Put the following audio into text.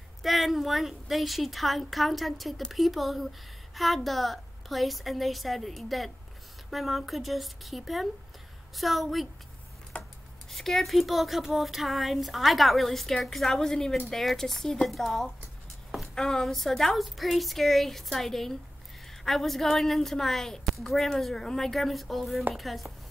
Then one day she contacted the people who had the place, and they said that my mom could just keep him. So we scared people a couple of times. I got really scared because I wasn't even there to see the doll. So that was pretty scary sighting. I was going into my grandma's room, my grandma's old room, because